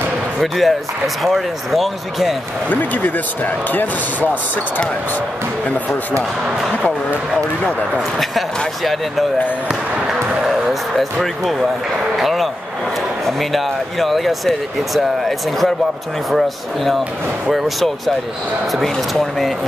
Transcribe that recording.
We're going to do that as hard and as long as we can. Let me give you this stat. Kansas has lost 6 times in the first round. You probably already know that, don't you? Actually, I didn't know that. That's pretty cool. I don't know. I mean, you know, like I said, it's an incredible opportunity for us. You know, we're so excited to be in this tournament.